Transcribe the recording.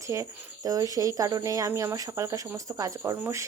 তো সেই কারণে আমি আমার সকালকার সমস্ত কাজকর্ম।